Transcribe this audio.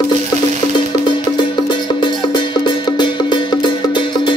(no speech)